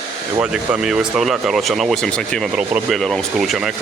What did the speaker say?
І Вадик там її виставляє, короче, на 8 см пропелером скручена. Як.